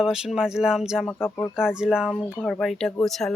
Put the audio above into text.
বাসন মাজলাম, জামা কাপড় কাচলাম, ঘর বাড়িটা গোছালাম।